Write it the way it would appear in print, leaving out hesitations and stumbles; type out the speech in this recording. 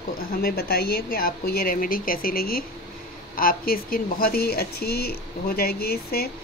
हमें बताइए कि आपको ये रेमेडी कैसी लगी। आपकी स्किन बहुत ही अच्छी हो जाएगी इससे।